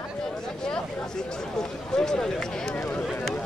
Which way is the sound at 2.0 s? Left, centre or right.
Centre.